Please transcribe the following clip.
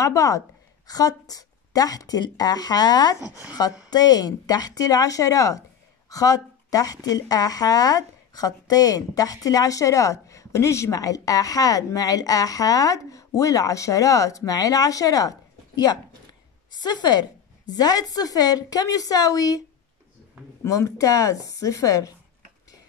بعض. خط تحت الآحاد، خطين تحت العشرات، خط تحت الآحاد، خطين تحت العشرات، ونجمع الآحاد مع الآحاد والعشرات مع العشرات. يلا، 0 زائد 0 كم يساوي؟ ممتاز، 0.